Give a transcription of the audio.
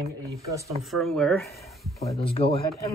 A custom firmware. Let us go ahead and